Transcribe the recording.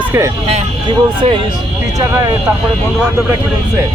আজকে? হ্যাঁ। কি বলছে টিচাররা, তারপরে বন্ধু বান্ধবরা কি বলছে?